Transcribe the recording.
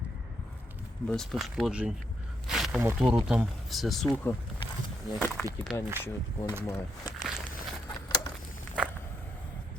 Без пошкоджень. По мотору там все сухо, ніяких підтікань, нічого такого немає.